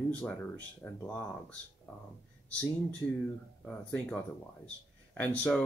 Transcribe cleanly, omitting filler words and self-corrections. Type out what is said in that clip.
Newsletters and blogs seem to think otherwise. And so